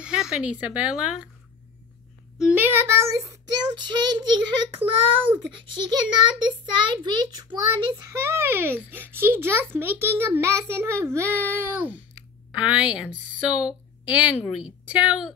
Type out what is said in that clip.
Happened, Isabella? Mirabelle is still changing her clothes. She cannot decide which one is hers. She's just making a mess in her room. I am so angry. Tell